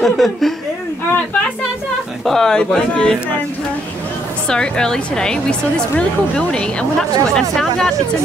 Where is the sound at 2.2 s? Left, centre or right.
Centre.